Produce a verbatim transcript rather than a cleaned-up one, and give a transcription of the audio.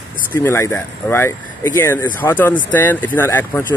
Screaming like that, all right? Again, it's hard to understand if you're not an acupuncturist.